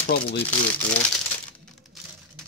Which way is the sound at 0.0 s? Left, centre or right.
Left.